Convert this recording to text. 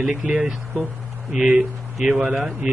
लिख लिया इसको, ये वाला, ये।